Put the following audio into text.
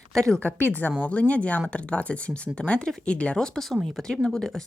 Тарілка під замовлення, діаметр 27 см, і для розпису мені потрібна буде ось.